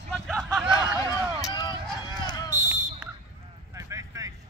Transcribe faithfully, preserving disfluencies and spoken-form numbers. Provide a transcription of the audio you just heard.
Hey, base, base.